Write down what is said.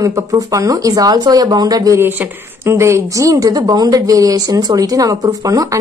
இப்போ ப்ரூஃப் பண்ணணும். Is also a bounded variation. இந்த ஜின்றது பவுண்டட் வேரியேஷன் சொல்லிட்டு நம்ம ப்ரூஃப் பண்ணணும்.